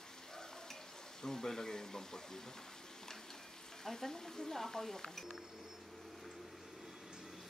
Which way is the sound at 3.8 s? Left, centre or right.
Centre.